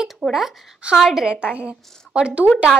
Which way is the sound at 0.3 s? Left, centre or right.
Centre.